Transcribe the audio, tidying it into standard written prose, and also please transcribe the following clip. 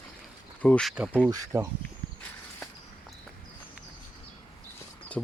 Puszka, puszka.